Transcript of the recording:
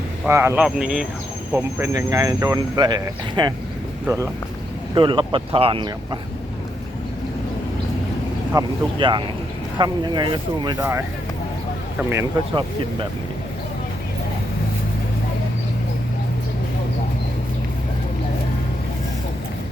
ว่ารอบนี้ผมเป็นยังไงโดนแด่ โดนรับประทานครับ ทำทุกอย่างทำยังไงก็สู้ไม่ได้ เขมรเขาชอบกินแบบนี้